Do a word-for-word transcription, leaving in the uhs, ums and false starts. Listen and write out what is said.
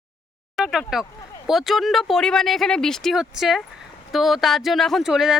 টক টক টক প্রচণ্ড পরিমাণে এখানে বৃষ্টি হচ্ছে, তো তার জন্য এখন চলে যাচ্ছে।